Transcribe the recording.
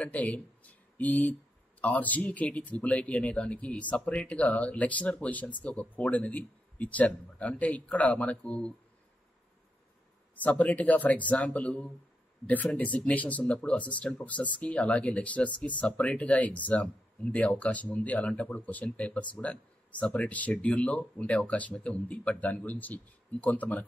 అంటే ఈ RGUKT IIIT అనే దానికి సపరేట్గా లెక్చరర్ పొజిషన్స్కి ఒక కోడ్ అనేది ఇచ్చారనమాట. అంటే ఇక్కడ మనకు సపరేట్గా for example different designations ఉన్నప్పుడు అసిస్టెంట్ ప్రొఫెసర్స్కి అలాగే లెక్చరర్స్కి సపరేట్గా ఎగ్జామ్ ఉండే అవకాశం ఉంది. అలాంటప్పుడు క్వశ్చన్ పేపర్స్ కూడా సపరేట్ షెడ్యూల్లో ఉండే అవకాశం అయితే ఉంది. బట్ దాని గురించి ఇంకొంత మనకు.